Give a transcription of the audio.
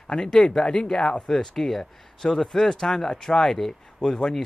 And it did, but I didn't get out of first gear. So the first time that I tried it was when you